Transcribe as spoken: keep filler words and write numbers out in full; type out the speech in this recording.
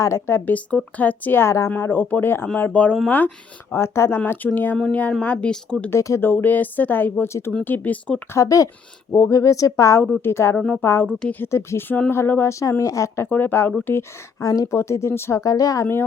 আর একটা বিস্কুট খাচ্ছি। আর আমার ওপরে আমার বড় মা, অর্থাৎ আমার চুনিয়া মুনিয়ার মা বিস্কুট দেখে দৌড়ে এসছে, তাই বলছি তুমি কি বিস্কুট খাবে? ও ভেবেছে পাউরুটি, কারণ ও পাউরুটি খেতে ভীষণ ভালোবাসে। আমি একটা করে পাউরুটি আনি প্রতিদিন সকালে। আমিও।